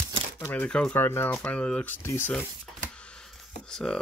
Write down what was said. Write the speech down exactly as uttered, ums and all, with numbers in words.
I mean, the code card now finally looks decent. So.